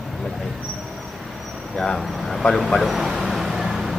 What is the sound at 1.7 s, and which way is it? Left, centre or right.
Speech, centre.